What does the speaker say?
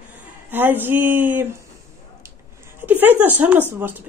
هادي فايته شهر ما صورت.